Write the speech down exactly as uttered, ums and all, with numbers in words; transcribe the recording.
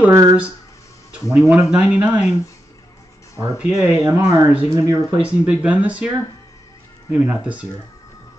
Steelers, twenty-one of ninety-nine. R P A, M R, is he gonna be replacing Big Ben this year? Maybe not this year.